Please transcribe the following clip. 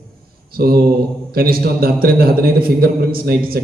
So ಕನಿಷ್ಠ ಒಂದು 10ರಿಂದ 15 finger prints night check.